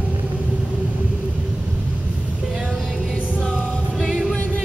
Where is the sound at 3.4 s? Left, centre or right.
Centre.